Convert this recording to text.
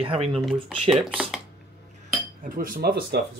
Having them with chips and with some other stuff as